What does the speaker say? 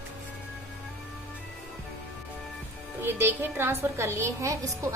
तो ये देखिए ट्रांसफर कर लिए हैं। इसको